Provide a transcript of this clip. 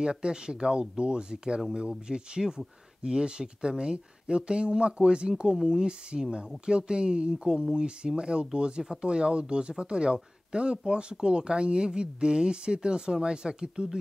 Até chegar ao 12, que era o meu objetivo, e este aqui também, eu tenho uma coisa em comum em cima. O que eu tenho em comum em cima é o 12 fatorial, o 12 fatorial. Então eu posso colocar em evidência e transformar isso aqui tudo.